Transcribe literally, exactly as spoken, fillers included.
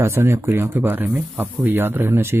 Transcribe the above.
रासायनिक अपक्रियाओं के बारे में आपको याद रखना चाहिए।